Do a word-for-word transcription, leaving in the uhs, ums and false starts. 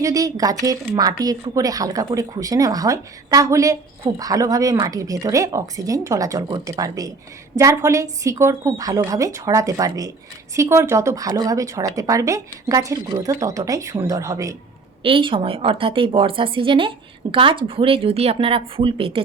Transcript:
যদি গাছের মাটি একটু করে হালকা করে খুশে নেওয়া হয়, তাহলে খুব ভালোভাবে মাটির ভেতরে অক্সিজেন চলাচল করতে পারবে, যার ফলে শিকড় খুব ভালোভাবে ছড়াতে পারবে। শিকড় যত ভালোভাবে ছড়াতে পারবে, গাছের গ্রোথও ততটাই সুন্দর হবে। এই সময় অর্থাৎ এই বর্ষার সিজনে গাছ ভরে যদি আপনারা ফুল পেতে